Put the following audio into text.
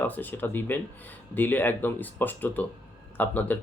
আছে সেটা দিবেন, দিলে একদম স্পষ্টত আপনাদের।